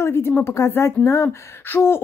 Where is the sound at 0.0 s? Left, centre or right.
Left.